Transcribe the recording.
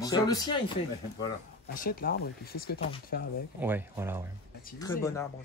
Sur le sien, il fait. Voilà. Achète l'arbre et puis fais ce que tu as envie de faire avec. Ouais, voilà, ouais. Très bon arbre.